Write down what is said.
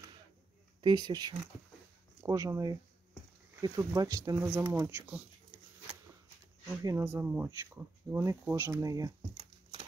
1000. Кожаної. І тут, бачите, на замочку. Другий на замочку. І вони кожані є.